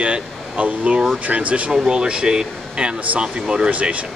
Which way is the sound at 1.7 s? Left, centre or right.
Centre.